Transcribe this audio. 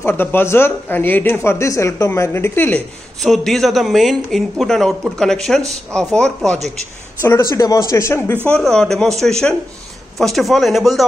For the buzzer and 18 for this electromagnetic relay. So these are the main input and output connections of our project. So let us see demonstration. Before demonstration, first of all enable the